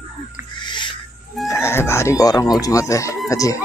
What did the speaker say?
ଭାରି ଗରମ ହଉଛି ମତେ ଆଜି।